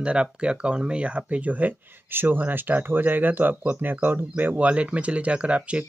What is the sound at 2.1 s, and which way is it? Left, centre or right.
Speech, right.